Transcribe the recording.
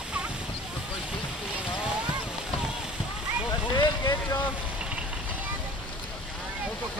Geht schon.